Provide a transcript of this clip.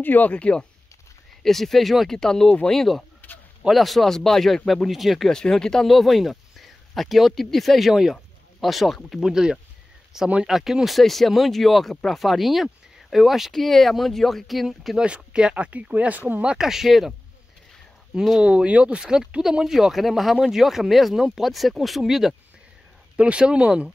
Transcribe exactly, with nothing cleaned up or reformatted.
Mandioca aqui, ó. Esse feijão aqui tá novo ainda, ó. Olha só as bajas aí, como é bonitinho aqui, ó. Esse feijão aqui tá novo ainda. Aqui é outro tipo de feijão aí, ó. Olha só que bonito aí, ó. Essa mandi... Aqui não sei se é mandioca para farinha. Eu acho que é a mandioca que, que nós que aqui conhece como macaxeira. No, em outros cantos tudo é mandioca, né? Mas a mandioca mesmo não pode ser consumida pelo ser humano.